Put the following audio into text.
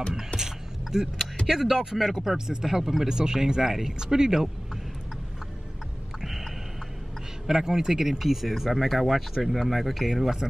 He has a dog for medical purposes to help him with his social anxiety. It's pretty dope. But I can only take it in pieces. I'm like, I watch certain, I'm like, okay, let me watch something.